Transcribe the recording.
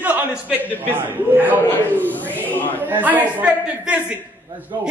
Unexpected visit. Unexpected visit. Let's go.